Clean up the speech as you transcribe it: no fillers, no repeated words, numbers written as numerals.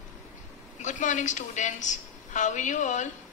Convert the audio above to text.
Good morning students. How are you all?